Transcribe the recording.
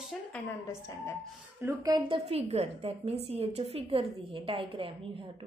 And understand that. Look at the figure. That means ये जो figure दी है, diagram, you have to.